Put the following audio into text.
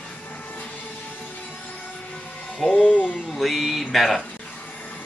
Holy meta.